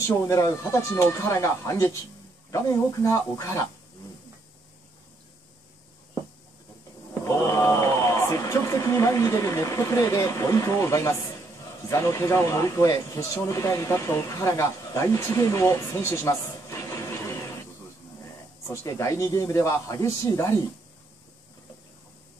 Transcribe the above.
勝を狙う20歳の奥原が反撃。画面奥が奥原。積極的に前に出るネットプレーでポイントを奪います。膝の怪我を乗り越え決勝の舞台に立った奥原が第1ゲームを先取します。そして第2ゲームでは激しいラリー。